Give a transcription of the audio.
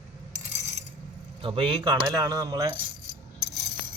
അപ്പോൾ ഈ കണലാണ് നമ്മളെ.